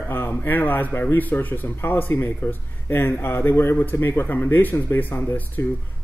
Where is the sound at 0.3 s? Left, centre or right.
Left.